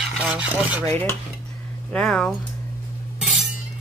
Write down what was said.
All incorporated. Now,